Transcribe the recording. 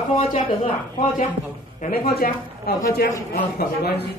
看我遮就好啊，看我遮，来来看遮，啊看遮，啊没关系。